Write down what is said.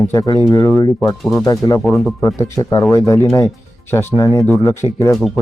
यांच्याकडे वेळोवेळी पाठपुरावा केला, परंतु प्रत्यक्ष कारवाई झाली नाही. शासनाने दुर्लक्ष केल्यास.